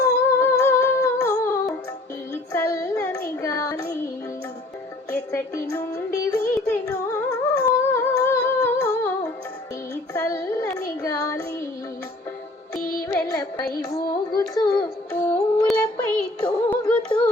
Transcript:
ఈ చల్లని గాలి, ఎచటి నుండి వీచెనో ఈ చల్లని గాలి, తీవెలపై ఊగుతూ పూలపై తూగుతూ.